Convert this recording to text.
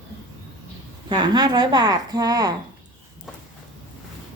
ค่ะ500 บาทค่ะ